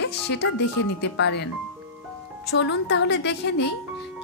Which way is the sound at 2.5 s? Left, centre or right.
Left.